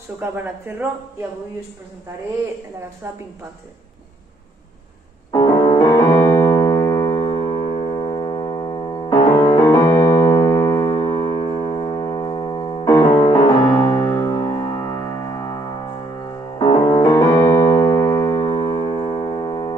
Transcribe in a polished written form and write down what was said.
Soc el Bernat Cerro i avui us presentaré la cançó de Pink Panther.